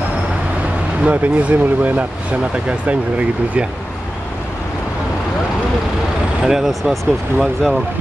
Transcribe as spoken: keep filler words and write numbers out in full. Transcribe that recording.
Но это незыблемая надпись, она такая останется, дорогие друзья. Рядом с Московским вокзалом.